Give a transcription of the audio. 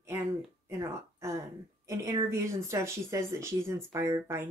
And in interviews and stuff, she says that she's inspired by